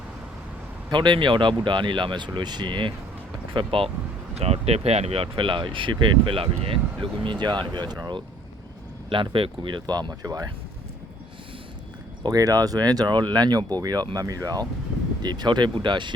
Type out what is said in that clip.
ဖြောက်တဲ့မြောက်တာဘူတာနေလာမယ်ဆိုလို့ရှိရင်အထွက်ပေါက်ကျွန်တော်တက်ဖက်ကနေပြီးတော့ထွက်လာရှေ့ဖက်ထွက်လာပြီးရင်လူကူးမြင်းကြားကနေပြီးတော့ကျွန်တော်တို့လမ်းတစ်ဖက်ကူပြီးတော့သွားမှာဖြစ်ပါတယ်။ Okay ဒါဆိုရင်ကျွန်တော်တို့လမ်းညွှန်ပို့ပြီးတော့မှတ်မိလွယ်အောင်ဒီဖြောက်ထိပ်ဘူတာရှိ။